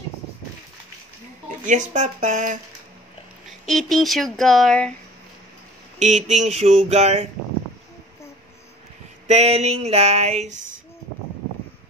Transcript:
Yes, Papa. Eating sugar. Eating sugar. Telling lies.